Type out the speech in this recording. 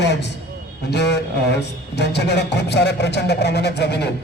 म्हणजे ज्यांच्याकडे खूप साऱ्या प्रचंड प्रमाणात जमीन आहेत.